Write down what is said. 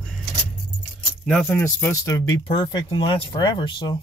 Nothing is supposed to be perfect and last forever, so.